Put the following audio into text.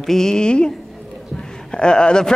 Be. The